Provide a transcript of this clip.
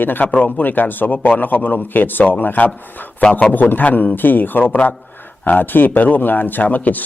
นะครับรองผู้ในการสปปนครพนมเขต2นะครับฝากขอบพระคุณท่านที่เคารพรัก ที่ไปร่วมงานชามกิจ